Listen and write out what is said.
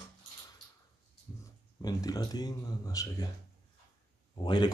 Ventilating, no sé qué. O aire.